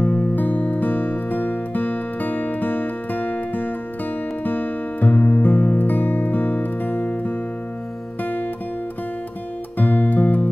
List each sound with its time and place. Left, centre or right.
0.0 s music: left
8.2 s guitar: left
9.8 s music: left